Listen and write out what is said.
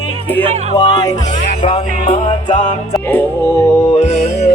เขียนไว้กลั่นมาจากใจโอ้